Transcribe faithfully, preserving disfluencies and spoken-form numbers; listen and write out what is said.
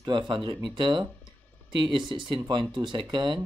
twelve hundred meter. T is sixteen point two second.